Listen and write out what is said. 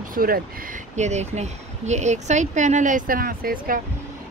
खूबसूरत। ये देख लें, ये एक साइड पैनल है इस तरह से इसका।